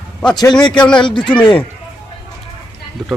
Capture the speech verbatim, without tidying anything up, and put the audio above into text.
ও ছেলে মেয়ে কেউ না, দুটো মেয়ে। দুটো।